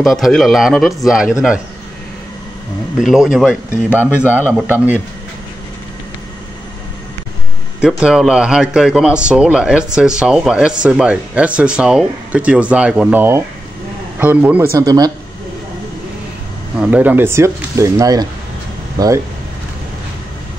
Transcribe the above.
Ta thấy là lá nó rất dài như thế này. Bị lỗi như vậy thì bán với giá là 100.000. Tiếp theo là hai cây có mã số là SC6 và SC7. SC6 cái chiều dài của nó hơn 40 cm. Đây đang để siết, để ngay này. Đấy.